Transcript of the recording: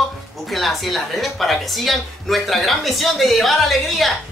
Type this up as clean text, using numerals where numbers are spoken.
Búsquenla así en las redes para que sigan nuestra gran misión de llevar alegría.